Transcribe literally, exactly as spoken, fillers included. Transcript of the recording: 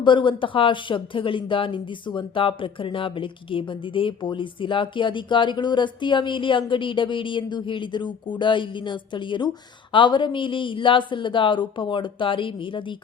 ಬರುವಂತಹ ಶಬ್ದಗಳಿಂದ ನಿಂದಿಸುವಂತಹ ಪ್ರಕರಣ ಬೆಳಕಿಗೆ ಬಂದಿದೆ. ಪೊಲೀಸ್ ಇಲಾಖೆ ಅಧಿಕಾರಿಗಳು ರಸ್ತೆಯ ಮೇಲೆ ಅಂಗಡಿ ಇಡಬೇಡಿ ಎಂದು ಹೇಳಿದರೂ ಕೂಡ ಇಲ್ಲಿನ ಸ್ಥಳೀಯರು ಅವರ ಮೇಲೆ ಇಲ್ಲಾಸಲ್ಲದ ಆರೋಪ ಮಾಡುತ್ತಾರೆ. ಮೇಲಧಿಕಾರಿ.